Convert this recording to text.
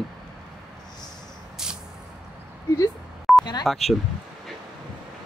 You just. Can I? Action.